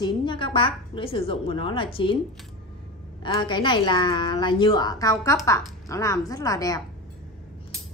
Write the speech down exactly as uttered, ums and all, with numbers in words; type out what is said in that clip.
Chín nhá các bác, lưỡi sử dụng của nó là chín. À, cái này là là nhựa cao cấp ạ, à. Nó làm rất là đẹp.